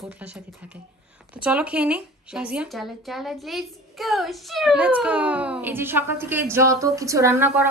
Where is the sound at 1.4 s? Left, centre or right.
Centre.